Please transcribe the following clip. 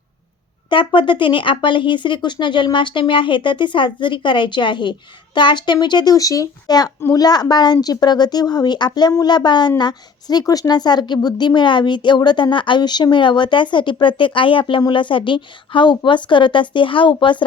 त्या पद्धतीने आपल्याला ही श्रीकृष्ण जन्माष्टमी आहे तर ती साजरी करायची आहे. तर अष्टमीच्या दिवशी त्या मुलाबाळांची प्रगती व्हावी, आपल्या मुलाबाळांना श्रीकृष्णासारखी बुद्धी मिळावी, एवढं त्यांना आयुष्य मिळावं, त्यासाठी प्रत्येक आई आपल्या मुलासाठी हा उपवास करत असते. हा उपवास.